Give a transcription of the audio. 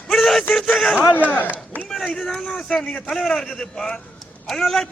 விடுதலை சிறுத்தைகள். உண்மையில இதுதான் சார் நீங்க தலைவரா இருக்குதுப்பா. அதனால.